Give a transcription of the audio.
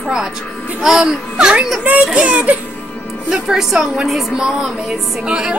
Crotch. During the Naked! The first song when his mom is singing.